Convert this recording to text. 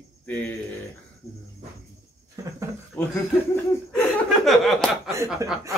تے۔